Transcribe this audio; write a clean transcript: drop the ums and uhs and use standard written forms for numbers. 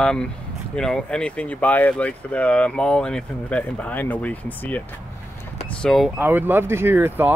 You know, anything you buy at like the mall, anything like that in behind, nobody can see it. So I would love to hear your thoughts.